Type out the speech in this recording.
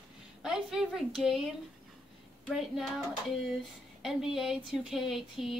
My favorite game right now is NBA 2K18.